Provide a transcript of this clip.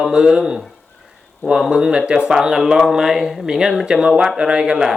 มึง ว่ามึงน่ะจะฟังอัลลอฮ์ไหมไม่งั้นมันจะมาวัดอะไรกันล่ะ